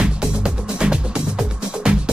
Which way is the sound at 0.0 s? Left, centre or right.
Right.